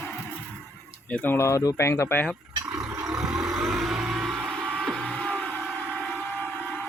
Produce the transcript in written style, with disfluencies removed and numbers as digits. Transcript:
เดี๋ยวต้องรอดูแปลงต่อไปครับ